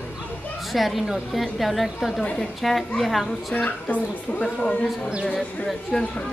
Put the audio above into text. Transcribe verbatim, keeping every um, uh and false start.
Şerî nake, dewleta dagirker yê her roj çi tang û topê xwe avêj çiyayên.